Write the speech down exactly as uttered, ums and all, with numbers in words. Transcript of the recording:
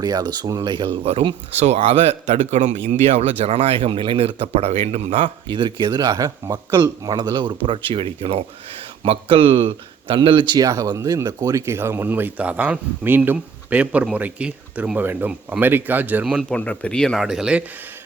முடியாத சூழ்நிலைகள் வரும். ஸோ அதை தடுக்கணும். இந்தியாவில் ஜனநாயகம் நிலைநிறுத்தப்பட வேண்டும்னா இதற்கு எதிராக மக்கள் மனதில் ஒரு புரட்சி வெடிக்கணும். மக்கள் தன்னெழுச்சியாக வந்து இந்த கோரிக்கைகளை முன்வைத்தாதான் மீண்டும் பேப்பர் முறைக்கு திரும்ப வேண்டும். அமெரிக்கா, ஜெர்மன் போன்ற பெரிய நாடுகளே.